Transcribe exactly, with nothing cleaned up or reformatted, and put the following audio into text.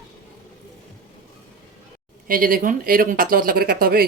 এই যে দেখুন, এইরকম পাতলা পাতলা করে কাটতে হবে।